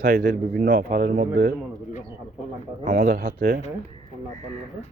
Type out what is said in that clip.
সাইজের বিভিন্ন অফারের মধ্যে আমাদের হাতে।